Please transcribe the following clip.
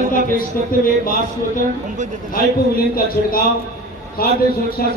पेश करते हुए मास्क वितरण, हाइपोविलेन का छिड़काव, खाद्य सुरक्षा।